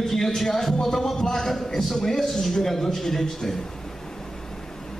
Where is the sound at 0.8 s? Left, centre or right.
Centre.